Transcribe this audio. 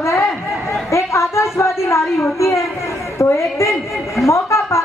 वह एक आदर्शवादी नारी होती है। तो एक दिन मौका।